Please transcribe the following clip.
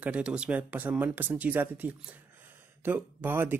करते तो उसमें पसंद मनपसंद चीज़ आती थी। तो बहुत।